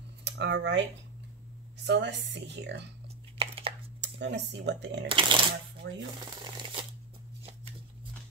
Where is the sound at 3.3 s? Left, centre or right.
Right.